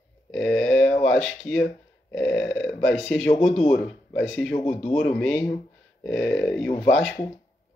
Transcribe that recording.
Eu acho que vai ser jogo duro, vai ser jogo duro mesmo. E o Vasco